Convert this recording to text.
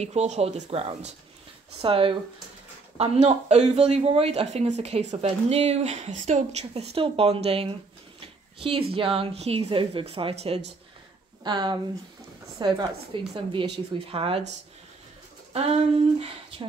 Equal, hold his ground. So I'm not overly worried. I think it's a case of they're new, they're still bonding. He's young, he's overexcited. So that's been some of the issues we've had. Trying